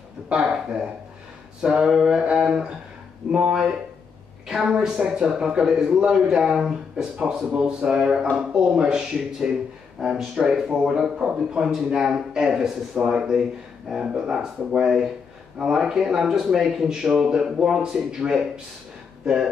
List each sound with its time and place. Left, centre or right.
0.3 s speech: centre
4.5 s speech: centre
6.1 s speech: centre